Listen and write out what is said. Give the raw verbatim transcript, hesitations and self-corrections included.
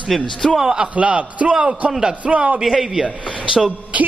Muslims, through our akhlaq, through our conduct, through our behavior. So keep